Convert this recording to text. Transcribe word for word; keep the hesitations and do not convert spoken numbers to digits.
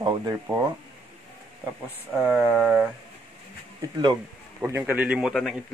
Powder po. Tapos, uh, itlog. Huwag niyong kalilimutan ng itlog.